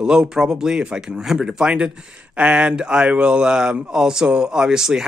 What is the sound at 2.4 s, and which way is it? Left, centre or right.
Speech, right.